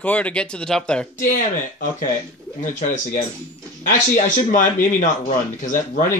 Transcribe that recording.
To get to the top there. Damn it. Okay, I'm gonna try this again. Actually, I should maybe not run, because that running.